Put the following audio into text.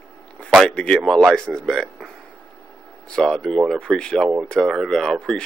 Fight to get my license back. So I do want to appreciate. I want to tell her that I appreciate.